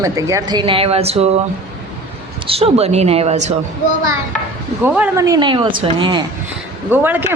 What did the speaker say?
તમે તૈયાર થઈને આવ્યા છો? શું બનીને આવ્યા છો? ગોવાળ. ગોવાળ બનીને આવ્યો છો? હે, ગોવાળ કેમ?